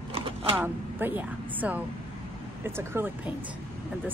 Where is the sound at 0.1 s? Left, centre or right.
Right.